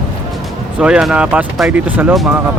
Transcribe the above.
So ayan, napasok tayo dito sa loob mga kapatid.